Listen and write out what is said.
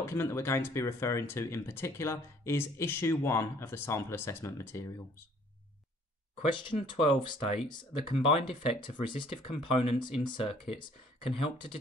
Document that we're going to be referring to in particular is issue 1 of the sample assessment materials. Question 12 states the combined effect of resistive components in circuits can help to